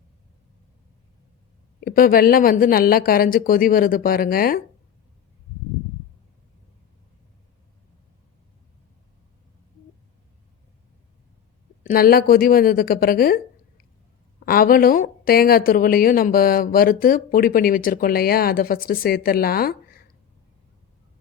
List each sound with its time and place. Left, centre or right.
1.8 s speech: left
11.8 s speech: left